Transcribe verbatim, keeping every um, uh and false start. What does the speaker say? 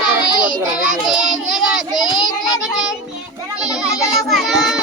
चला दे.